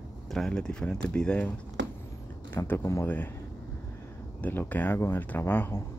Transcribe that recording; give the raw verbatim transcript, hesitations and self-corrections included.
Traerles diferentes videos, tanto como de, de lo que hago en el trabajo.